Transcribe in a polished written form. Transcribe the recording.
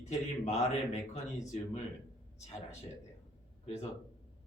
이태리 말의 메커니즘을 잘 아셔야 돼요. 그래서.